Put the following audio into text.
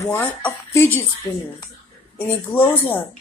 Want a fidget spinner, and it glows up.